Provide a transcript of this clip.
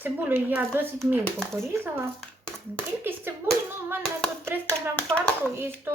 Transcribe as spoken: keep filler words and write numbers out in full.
Цибулю я досить мілко порізала. Кількість цибулі, ну, у мене тут триста грам фаршу і сто.